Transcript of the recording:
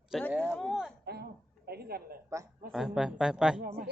ไปคือกันเลย ไป ไป ไป ไป.